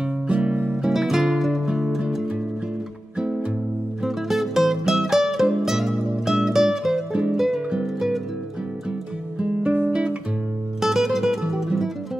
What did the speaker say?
(no speech)